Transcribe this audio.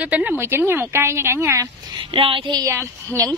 Cứ tính là 19.000 một cây nha cả nhà. Rồi thì những